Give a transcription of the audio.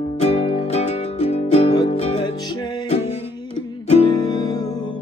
But that shame will.